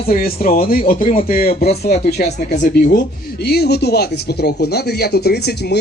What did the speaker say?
Зареєстрований, отримати браслет учасника забігу і готуватись потроху. На 9:30 ми.